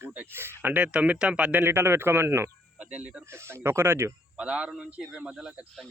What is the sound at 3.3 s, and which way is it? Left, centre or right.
Speech, right.